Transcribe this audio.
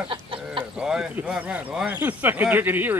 เออถอยนวดมาถอย Second you can hear.